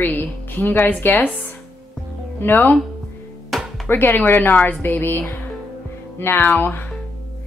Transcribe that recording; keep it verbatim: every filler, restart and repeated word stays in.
Can you guys guess? No? We're getting rid of NARS, baby. Now.